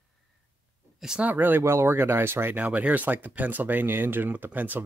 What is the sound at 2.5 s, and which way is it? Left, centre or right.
Speech, right.